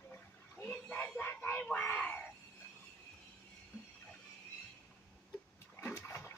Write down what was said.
He said that they were.